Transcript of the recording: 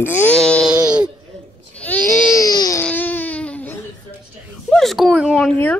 What is going on here?